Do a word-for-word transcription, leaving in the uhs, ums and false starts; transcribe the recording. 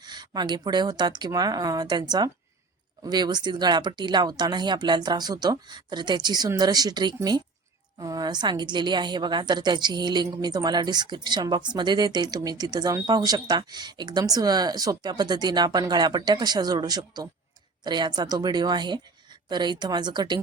मागे पुढे होतात किंवा त्यांचा व्यवस्थित गळापट्टी लावतानाही आपल्याला त्रास होतो. तर त्याची सुंदर अशी ट्रिक मी सांगितलेली आहे बघा. तर त्याची ही लिंक मी तुम्हाला डिस्क्रिप्शन बॉक्समध्ये देते, तुम्ही तिथं जाऊन पाहू शकता. एकदम सो सोप्या पद्धतीनं आपण गळ्यापट्ट्या कशा जोडू शकतो, तर याचा तो व्हिडिओ आहे. तर इथं माझं कटिंग.